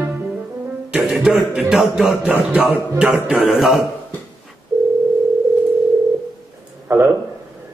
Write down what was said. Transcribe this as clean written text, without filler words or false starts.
Hello?